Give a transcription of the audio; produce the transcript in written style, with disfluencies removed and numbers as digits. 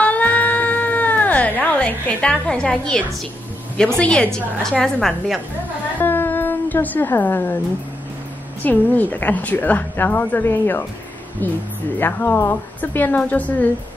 好啦，然后来给大家看一下夜景，也不是夜景啦，现在是蛮亮的，就是很静谧的感觉了。然后这边有椅子，然后这边呢就是。